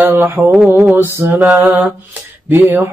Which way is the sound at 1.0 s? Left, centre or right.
Right.